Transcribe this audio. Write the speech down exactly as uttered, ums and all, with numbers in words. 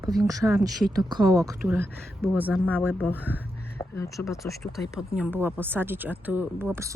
Powiększałam dzisiaj to koło, które było za małe, bo trzeba coś tutaj pod nią było posadzić, a tu było po prostu.